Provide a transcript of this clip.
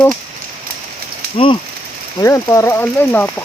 Ayan, para alay, napak.